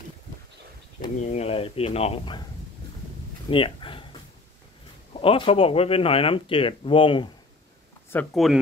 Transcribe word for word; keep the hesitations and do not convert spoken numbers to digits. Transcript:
เป็นยังไงพี่น้อง เนี่ย อ๋อเขาบอกว่าเป็นหอยน้ำจืดวง สกุล